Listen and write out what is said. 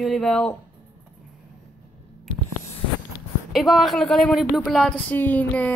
Jullie wel. Ik wou eigenlijk alleen maar die blooper laten zien.